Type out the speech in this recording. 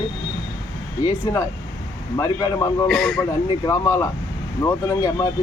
వేసిన మరిపెడ మండలంలో ఉన్నటువంటి అన్ని గ్రామాల నూతనంగా ఎంఆర్పి.